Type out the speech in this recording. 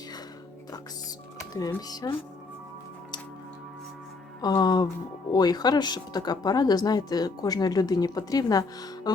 Так, дивимося. Ой, хороша така порада, знаєте, кожній людині потрібна.